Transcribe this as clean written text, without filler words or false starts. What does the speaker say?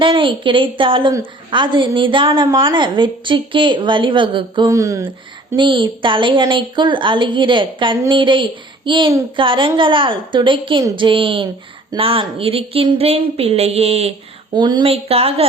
தண்டனை கிடைத்தாலும் அது நிதானமான வெற்றிக்கே வழிவகுக்கும். நீ தலையணைக்குள் அழுகிற கண்ணீரை என் கரங்களால் துடைக்கின்றேன். நான் இருக்கின்றேன் பிள்ளையே. உண்மைக்காக.